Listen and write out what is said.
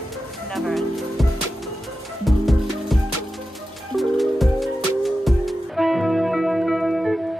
Never.